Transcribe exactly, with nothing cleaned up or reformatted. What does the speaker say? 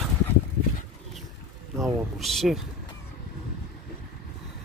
ها هو مشي.